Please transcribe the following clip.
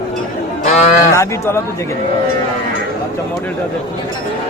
নাভি তলা তো দেখে নেন। বাচ্চা মডেলটা দেখুন।